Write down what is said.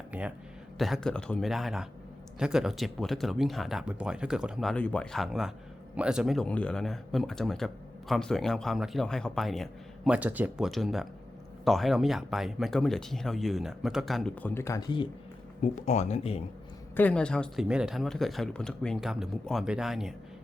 เนี้ย แต่ถ้าเกิดเราทนไม่ได้ล่ะ ถ้าเกิดเราเจ็บปวด ถ้าเกิดเราวิ่งหาดาบบ่อยๆ ถ้าเกิดเขาทำร้ายเราอยู่บ่อยครั้งล่ะ มันอาจจะไม่หลงเหลือแล้วนะ มันอาจจะเหมือนกับความสวยงามความรักที่เราให้เขาไปเนี่ย มันอาจจะเจ็บปวดจนแบบ ต่อให้เราไม่อยากไป มันก็ไม่เหลือที่ให้เรายืนอ่ะ มันก็การหลุดพ้นด้วยการที่ move on นั่นเอง ก็เลยมาชาวราศีเมษหลายท่านว่าถ้าเกิดใครหลุดพ้นจากเวรกรรมหรือ move on ไปได้เนี่ย